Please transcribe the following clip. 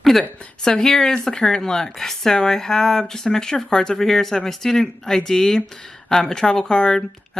Either way, so here is the current look. So I have just a mixture of cards over here. So I have my student ID, a travel card,